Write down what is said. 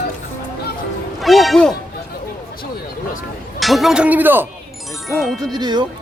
어, 뭐야? 친구들이랑 놀러 왔습니다. 박병창님이다. 어, 어쩐 일이에요?